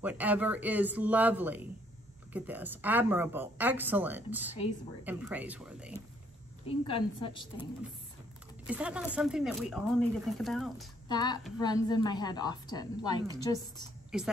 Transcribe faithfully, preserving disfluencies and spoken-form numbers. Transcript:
Whatever is lovely, look at this, admirable, excellent, praiseworthy. And praiseworthy. Think on such things. Is that not something that we all need to think about? That runs in my head often. Like, mm. just... Is that